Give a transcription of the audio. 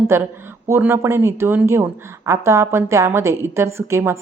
नंतर पूर्णपणे नितळून घेऊन आता आपण त्यामध्ये इतर सुके मसाले.